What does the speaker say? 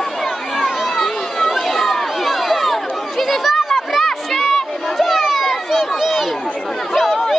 Ci si fa la brace? Sì.